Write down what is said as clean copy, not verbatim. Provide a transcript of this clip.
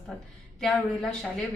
असतात. त्यावेळेला शालेय.